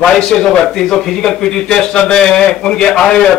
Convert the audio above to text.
22 से जो भर्ती जो physical PT test चल रहे हैं उनके आए हुए।